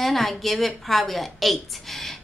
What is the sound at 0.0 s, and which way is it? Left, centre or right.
A woman's voice, centre.